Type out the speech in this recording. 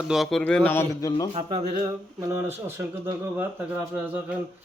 দোয়া করবেন আমাদের জন্য। আপনাদের মানে অনেক অসংখ্য ধন্যবাদ। তারপর আপনারা যখন